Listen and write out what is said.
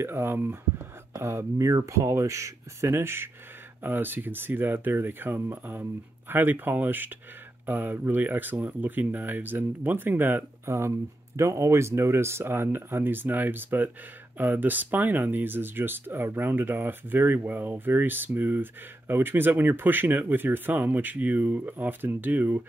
Mirror polish finish. So you can see that there. They come highly polished, really excellent looking knives. And one thing that you don't always notice on these knives, but the spine on these is just rounded off very well, very smooth, which means that when you're pushing it with your thumb, which you often do,